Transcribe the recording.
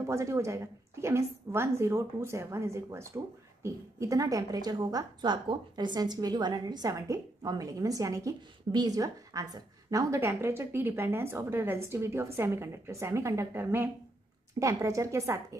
Positive हो जाएगा, ठीक है। Means 1027 is equals to T, इतना टेम्परेचर होगा। सो आपको रेजिस्टेंस की वैल्यू 170 ओम मिलेगी, मीन्स यानी कि B is your answer. Now the temperature T dependence of the resistivity of semiconductor. Semiconductor में टेम्परेचर के साथ।